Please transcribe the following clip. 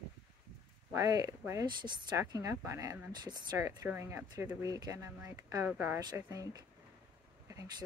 Why is she stocking up on it? And then she'd start throwing up through the week, and I'm like, oh gosh, I think she's